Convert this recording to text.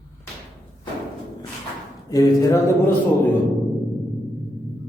Evet, herhalde burası oluyor.